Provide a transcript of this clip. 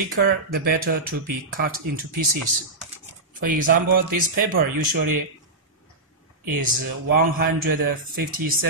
Thicker the better to be cut into pieces. For example, this paper usually is 157.